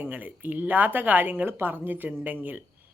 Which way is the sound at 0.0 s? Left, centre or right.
Right.